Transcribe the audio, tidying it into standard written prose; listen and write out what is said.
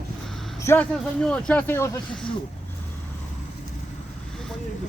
Сейчас я за нього, сейчас я його зачеплю.